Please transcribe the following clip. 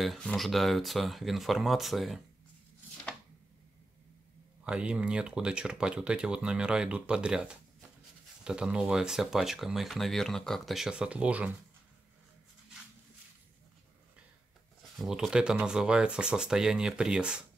Нуждаются в информации, а им неоткуда черпать. Вот эти вот номера идут подряд. Вот это новая вся пачка. Мы их, наверное, как-то сейчас отложим. Вот это называется состояние пресс.